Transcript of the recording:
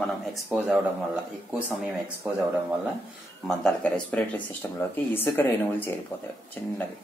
మనం ఎక్స్పోజ్ అవడం వల్ల, ఎక్కువ సమయం ఎక్స్పోజ్ అవడం వల్ల మన తాలూకా రెస్పిరేటరీ సిస్టంలోకి ఇసుక రేణువులు చేరిపోతాయి, చిన్నవి.